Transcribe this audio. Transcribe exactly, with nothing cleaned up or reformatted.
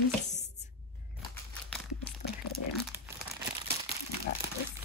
Let's go ahead and I got this.